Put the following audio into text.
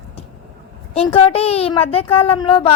ఇంకోటి, ఈ మధ్యకాలంలో.